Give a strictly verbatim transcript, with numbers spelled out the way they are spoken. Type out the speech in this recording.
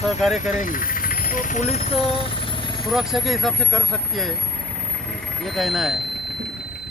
सहकार्य करेंगी तो पुलिस सुरक्षा के हिसाब से कर सकती है, ये कहना है।